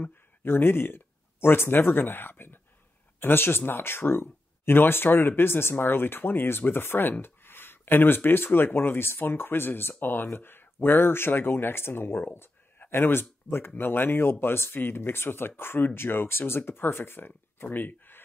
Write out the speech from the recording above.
You're an idiot, or it's never going to happen. And that's just not true. You know, I started a business in my early 20s with a friend, and it was basically like one of these fun quizzes on where should I go next in the world? And it was like millennial BuzzFeed mixed with like crude jokes. It was like the perfect thing for me.